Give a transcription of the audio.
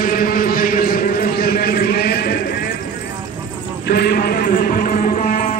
Chaudhary Muhammad.